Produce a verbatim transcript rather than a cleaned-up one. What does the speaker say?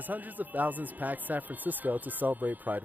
Hundreds of thousands packed San Francisco to celebrate Pride.